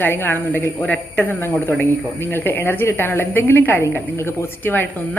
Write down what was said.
കാര്യങ്ങളാണെന്നുണ്ടെങ്കിൽ ഒരറ്റത്ത് നിന്ന് അങ്ങോട്ട് തുടങ്ങിക്കോ. നിങ്ങൾക്ക് എനർജി കിട്ടാനുള്ള എന്തെങ്കിലും കാര്യങ്ങൾ, നിങ്ങൾക്ക് പോസിറ്റീവായിട്ട് തോന്നുന്ന.